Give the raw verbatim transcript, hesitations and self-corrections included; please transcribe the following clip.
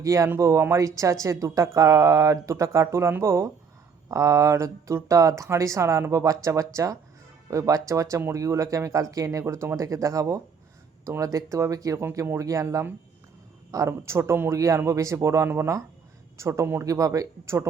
মুরগি আনবো, আমার ইচ্ছা আছে দুটা কা দুটা কাটুল আনবো আর দুটা ধাঁড়ি ষাঁড় আনবো, বাচ্চা বাচ্চা। ওই বাচ্চা বাচ্চা মুরগিগুলোকে আমি কালকে এনে করে তোমাদেরকে দেখাবো, তোমরা দেখতে পাবে কীরকম কী মুরগি আনলাম। আর ছোটো মুরগি আনবো, বেশি বড়ো আনবো না, ছোটো মুরগি পাবে ছোটো।